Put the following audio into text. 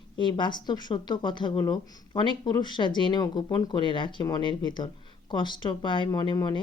এই বাস্তব সত্য কথাগুলো অনেক পুরুষরা জেনেও গোপন করে রাখে মনের ভিতর, কষ্ট পায় মনে মনে।